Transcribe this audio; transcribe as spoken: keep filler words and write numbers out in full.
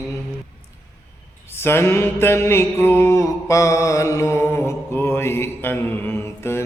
સંતની કૃપાનો કોઈ અંત.